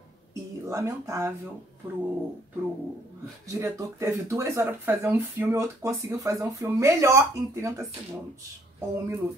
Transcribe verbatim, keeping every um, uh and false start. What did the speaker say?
E lamentável pro, pro diretor que teve duas horas para fazer um filme, e outro conseguiu fazer um filme melhor em trinta segundos ou um minuto.